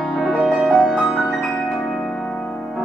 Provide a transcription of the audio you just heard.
(no speech)